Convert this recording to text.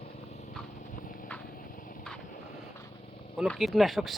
কোনো কীটনাশক।